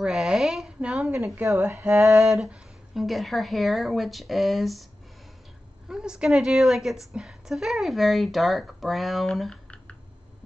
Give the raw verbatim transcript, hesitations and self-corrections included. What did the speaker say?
Gray. Now I'm gonna go ahead and get her hair, which is, I'm just gonna do like it's, it's a very, very dark brown.